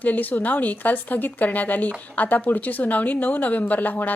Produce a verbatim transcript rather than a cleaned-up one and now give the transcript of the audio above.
असलेली सुनावणी काल स्थगित करण्यात आली. आता पुढची सुनावणी नऊ नोव्हेंबरला होणार.